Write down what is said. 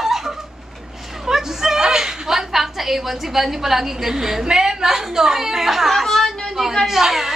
What you say? One fact sa A1, si Van yung palaging ganyan. Mema. No. Mema. Samahan nyo, hindi kaya.